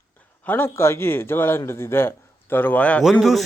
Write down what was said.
ಹಣಕ್ಕಾಗಿ ಜಗಳ ನಡೆದಿದೆ. ತರುವಾಯ ಒಂದು.